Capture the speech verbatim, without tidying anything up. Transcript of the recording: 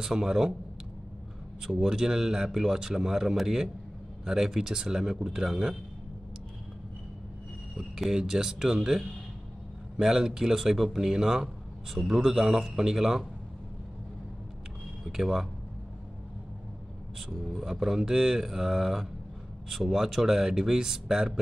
மாறும். So original apple வாட்சில் மாறுற மாதிரியே நிறைய ஃபீச்சர்ஸ் எல்லாமே கொடுத்துறாங்க. ஓகே, ஜஸ்ட்டு வந்து மேலேருந்து கீழே ஸ்வைப் அப் பண்ணிங்கன்னா so Bluetooth on off பண்ணிக்கலாம். ஓகேவா? ஸோ அப்புறம் வந்து ஸோ வாட்சோட டிவைஸ் பேர்.